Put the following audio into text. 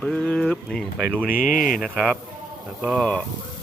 ปึ๊บนี่ไปรูนี้นะครับ แล้วก็